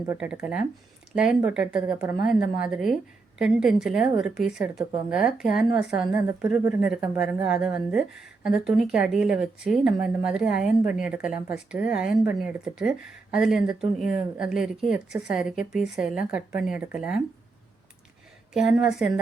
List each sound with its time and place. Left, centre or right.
0.1 s a woman's voice: centre
18.5 s a woman's voice: centre